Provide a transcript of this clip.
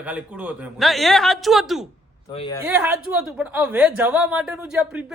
ખાલી કૂડો હતો એમ. ના, એ સાચું હતું. તો યાર. એ સાચું હતું, પણ હવે જવા માટેનું જે.